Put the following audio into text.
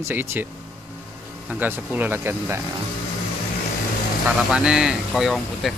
Sik ijik. Tanggal 10 lagi entek. Sarapane kaya wong putih.